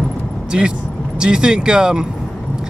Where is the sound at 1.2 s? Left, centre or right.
Centre.